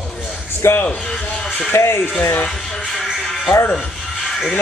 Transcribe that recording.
Let's go. It's the cage, man. Hurt him. Even